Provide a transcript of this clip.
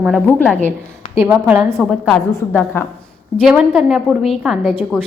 तुम्हाला भूक लागेल तेव्हा फळांसोबत काजूसुद्धा खा. जेवण करण्यापूर्वी कांद्याचे कोश.